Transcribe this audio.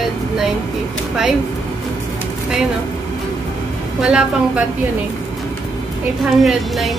895. Ayun o. Wala pang VAT yun eh. 895.